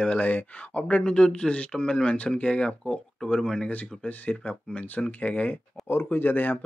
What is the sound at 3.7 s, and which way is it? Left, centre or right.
Speech, left.